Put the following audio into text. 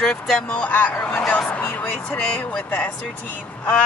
Drift demo at Irwindale Speedway today with the S13.